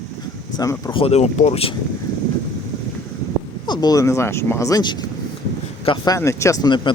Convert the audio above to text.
Це ми проходимо поруч. От були, не знаю, що магазинчики, кафе, не, чесно не пам'ятаю.